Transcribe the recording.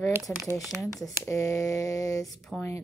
Temptations. This is point.